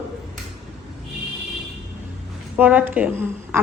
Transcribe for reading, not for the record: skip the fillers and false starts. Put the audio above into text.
পর আটকে।